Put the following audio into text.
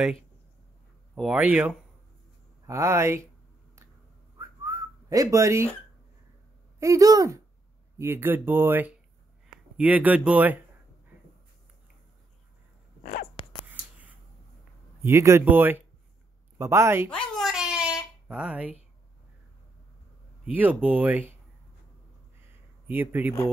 How are you? Hi. Hey, buddy. How you doing? You a good boy. You a good boy. You a good boy. Bye-bye. Bye. You a boy. You a pretty boy.